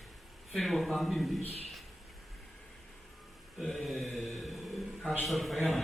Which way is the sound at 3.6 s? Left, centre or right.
Centre.